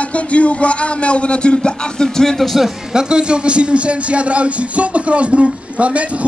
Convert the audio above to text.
Kunt u ook wel aanmelden natuurlijk de 28e. Dan kunt u ook zien hoe Sensia eruit ziet zonder crossbroek, maar met een